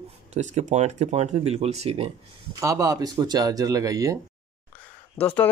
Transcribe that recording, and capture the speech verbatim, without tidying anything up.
तो इसके पॉइंट के पॉइंट भी बिल्कुल सीधे हैं। अब आप इसको चार्जर लगाइए। दोस्तों।